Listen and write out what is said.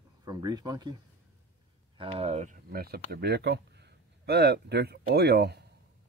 From Grease Monkey has messed up their vehicle, but there's oil.